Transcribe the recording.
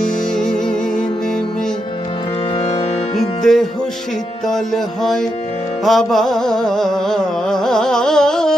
নেমে দেহ শীতল হয় আবার।